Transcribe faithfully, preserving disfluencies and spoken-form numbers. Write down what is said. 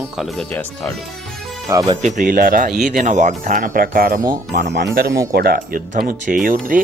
కలుగజేస్తాడు. కాబట్టి ప్రియులారా, ఈ దిన వాగ్దాన ప్రకారము మనమందరము కూడా యుద్ధము చేయుడి.